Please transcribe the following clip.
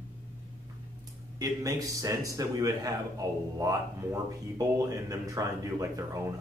It makes sense that we would have a lot more people and them try and do like their own